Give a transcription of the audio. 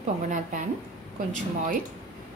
పొంగనాల pan, కొంచెం oil.